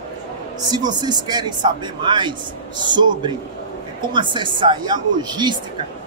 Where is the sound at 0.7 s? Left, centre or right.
Centre.